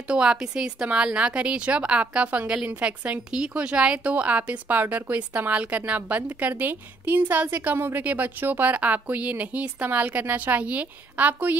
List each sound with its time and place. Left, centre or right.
0.1 s a woman's voice: centre